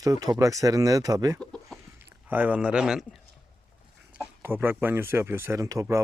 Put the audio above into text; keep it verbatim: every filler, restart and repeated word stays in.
Toprak serinledi tabi. Hayvanlar hemen toprak banyosu yapıyor. Serin toprağa.